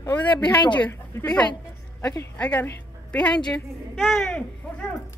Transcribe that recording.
Over there behind you. Behind. Okay, I got it. Behind you. Yay!